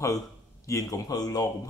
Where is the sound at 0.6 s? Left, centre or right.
Left.